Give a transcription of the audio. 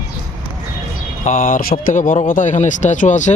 আর সবথেকে বড় কথা, এখানে স্ট্যাচু আছে।